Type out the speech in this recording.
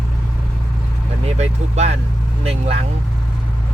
วันนี้ไปทุบบ้านหนึ่งหลัง